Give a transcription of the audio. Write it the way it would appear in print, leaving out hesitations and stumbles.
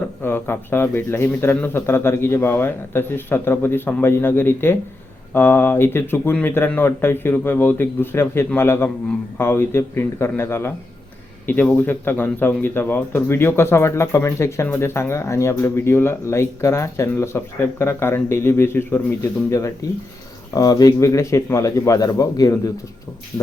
कापसाला भेटला. हे मित्रांनो 17 तारखेचे भाव आहे. तसेच छत्रपती संभाजीनगर इथे चुकून मित्रांनो 2800 रुपये बहुतेक दुसऱ्या शेतमालाचा भाव इथे प्रिंट करण्यात आला. इथे बघू शकता घनसावंगीचा भाव. तर व्हिडिओ कसा वाटला कमेंट सेक्शनमध्ये सांगा आणि आपल्या व्हिडिओला लाईक करा, चॅनलला सबस्क्राईब करा, कारण डेली बेसिसवर मी ते तुमच्यासाठी वेगवेगळ्या शेतमालाचे बाजारभाव घेऊन देत असतो.